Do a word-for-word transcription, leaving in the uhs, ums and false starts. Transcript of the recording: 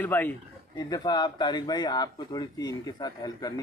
भाई। इस दफ़ा आप तारिक भाई, आपको थोड़ी सी इनके साथ हेल्प करनी।